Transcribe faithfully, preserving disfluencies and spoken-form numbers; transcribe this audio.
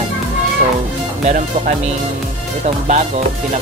So, meron po kaming itong bago.